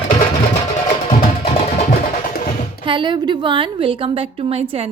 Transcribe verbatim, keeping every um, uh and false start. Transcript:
Hello everyone, welcome back to my channel.